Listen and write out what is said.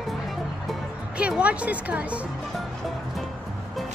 Okay, watch this, guys.